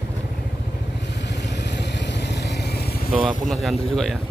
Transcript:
Bawah pun masih antri juga ya.